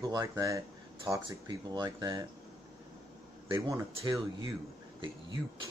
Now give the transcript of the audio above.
Like that, toxic people like that, they want to tell you that you